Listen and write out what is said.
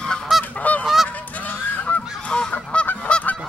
(no speech)